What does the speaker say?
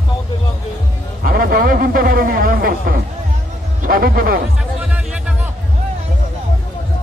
আমরা দলও কিনতে পারিনি এমন করতে সঠিক।